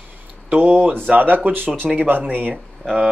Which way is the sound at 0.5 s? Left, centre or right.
Right.